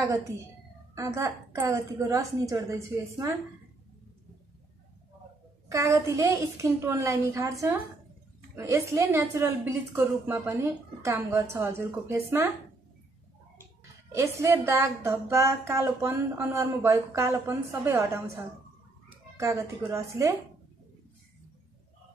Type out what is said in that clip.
कागती, आधा कागतीको रस निचोड्दैछु यसमा। कागतीले स्किन टोनलाई निखार्छ। यसले नेचुरल ब्लिचको रूपमा पनि काम गर्छ हजुरको फेसमा। यसले दाग धब्बा, कालोपन, अनुहारमा भएको कालोपन सबै हटाउँछ कागतीको रसले।